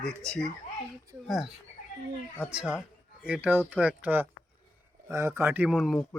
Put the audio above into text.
দেখছি। হ্যাঁ, আচ্ছা, এটাও তো একটা কাটিমন মুকুল।